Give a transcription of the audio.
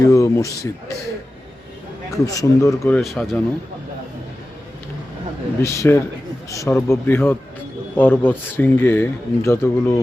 মসজিদ খুব সুন্দর করে সাজানো। বিশ্বের সর্ববৃহৎ পর্বত শৃঙ্গে যতগুলো।